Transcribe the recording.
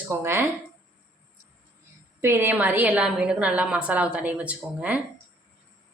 வச்சுக்கோங்க. இப்போ இதே மாதிரி எல்லா மீனுக்கும் நல்லா மசாலாவை தடவி வச்சுக்கோங்க.